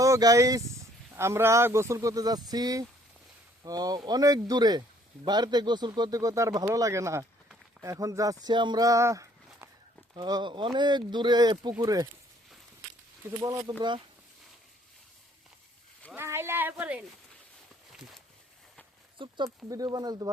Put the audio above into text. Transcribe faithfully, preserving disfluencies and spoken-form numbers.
তো গাইস, আমরা গোসল করতে যাচ্ছি অ, অনেক দূরে। বাড়িতে গোসল করতে করতে আর ভালো লাগে না। এখন যাচ্ছি আমরা অ, অনেক দূরে পুকুরে। কিছু বলো তোমরা। না হাইলে আয় পড়েন। চুপচাপ ভিডিও বানালে তো।